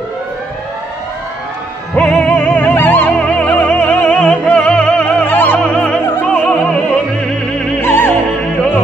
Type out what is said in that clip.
Oh, vento mio.